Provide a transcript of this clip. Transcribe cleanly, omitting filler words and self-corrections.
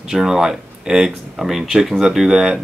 Generally like eggs, I mean chickens that do that.